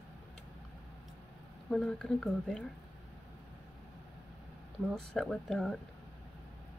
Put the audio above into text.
We're not going to go there. I'm all set with that.